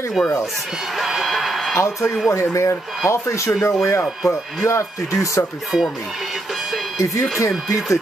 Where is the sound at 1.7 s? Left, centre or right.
Left.